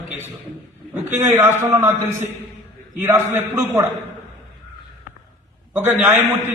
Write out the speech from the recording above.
కేసులో ముఖ్యంగా ఈ రాష్ట్రంలో నాకు తెలిసి ఈ రాష్ట్రంలో ఎప్పుడూ కూడా ఒక న్యాయమూర్తి.